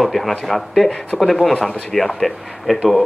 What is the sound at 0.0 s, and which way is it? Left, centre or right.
Speech, centre.